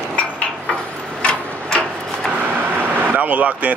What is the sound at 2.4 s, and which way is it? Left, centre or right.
Vehicle, right.